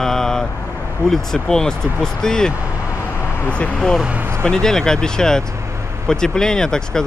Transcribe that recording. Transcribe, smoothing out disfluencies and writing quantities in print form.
Улицы полностью пустые. До сих пор с понедельника обещают потепление, так сказать.